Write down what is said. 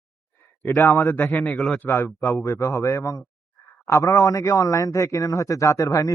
এটা আমাদের দেখেন, এগুলো হচ্ছে বাবু পেঁপে হবে। এবং আপনারা অনেকে অনলাইন থেকে কিনেন হচ্ছে জাতের ভাই।